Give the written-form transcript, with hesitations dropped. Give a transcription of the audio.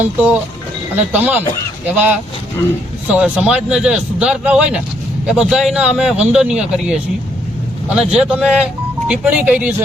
સંતો અને તમામ એવા સમાજને જે સુધારતા હોય ને એ બધાના અમે વંદનીય કરીએ છીએ. અને જે તમે ટિપ્પણી કરી છે.